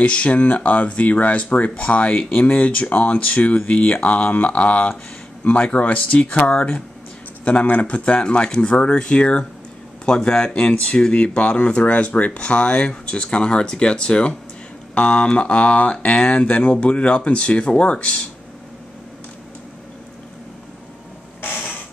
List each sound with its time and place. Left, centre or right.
0.0 s speech: left
21.4 s creak: left